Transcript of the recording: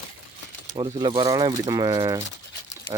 ஒரு சில பறவைலாம் இப்படி நம்ம.